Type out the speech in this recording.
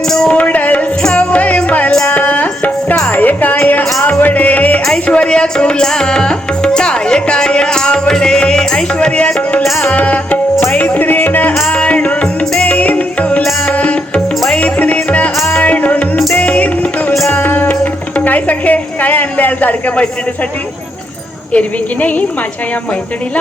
Noodles हवंय मला. काय काय आवडे ऐश्वर्या तुला, काय काय आवडे ऐश्वर्या तुला, मैत्रीण आणून देईन तुला, मैत्रीण आणून देईन तुला. काय सखे, काय आणले आज लाडक्या मैत्रिणीसाठी? एरवी की नाही, माझ्या या मैत्रिणीला.